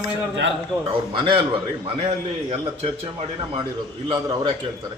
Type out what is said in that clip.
ಅವ್ರ ಮನೆ ಅಲ್ವಲ್ರಿ, ಮನೆಯಲ್ಲಿ ಎಲ್ಲ ಚರ್ಚೆ ಮಾಡಿನೇ ಮಾಡಿರೋದು. ಇಲ್ಲಾಂದ್ರೆ ಅವರೇ ಕೇಳ್ತಾರೆ.